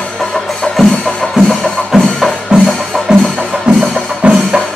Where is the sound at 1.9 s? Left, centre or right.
Centre.